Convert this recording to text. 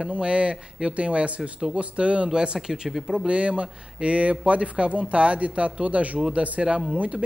Não é, eu tenho essa, eu estou gostando, essa aqui eu tive problema, pode ficar à vontade, tá? Toda ajuda será muito bem.